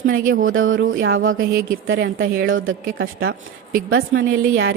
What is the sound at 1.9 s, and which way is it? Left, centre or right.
A woman's voice, right.